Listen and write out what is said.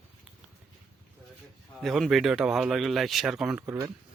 দেখুন, ভিডিওটা ভালো লাগলে like, share, comment করবেন।